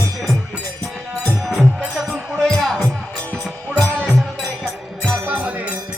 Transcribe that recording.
ठेवलेली आहे. त्याच्यातून पुढे या. पुढे आल्याच्या नंतर एका तासामध्ये.